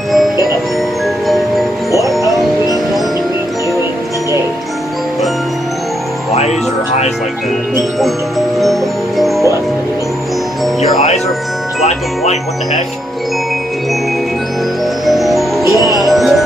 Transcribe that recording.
So, what are we going to be doing today? But why is your eyes like that? What? What do you mean? Your eyes are black and white. What the heck? Yeah.